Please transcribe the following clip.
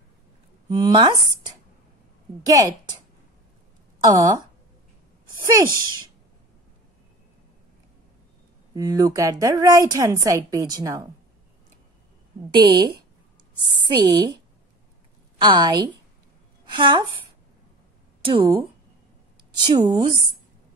must get a fish. Look at the right hand side page now. They say I have to choose.